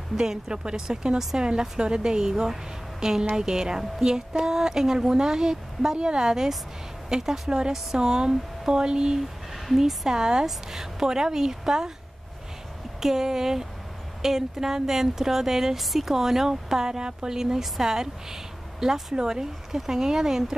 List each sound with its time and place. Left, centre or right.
0.1 s speech: centre
0.5 s a woman's voice: right
13.0 s speech: centre
15.8 s speech: centre